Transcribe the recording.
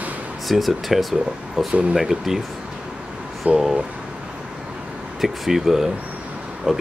Since the tests were also negative for tick fever or